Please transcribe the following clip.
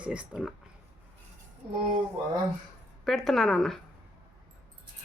చేస్తున్నా, పెడుతున్నా నాన్న.